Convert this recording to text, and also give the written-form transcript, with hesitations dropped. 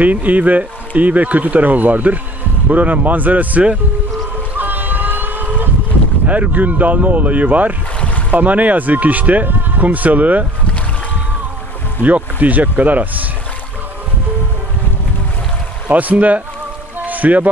İyi ve kötü tarafı vardır. Buranın manzarası, her gün dalma olayı var. Ama ne yazık ki işte kumsalı yok diyecek kadar az. Aslında suya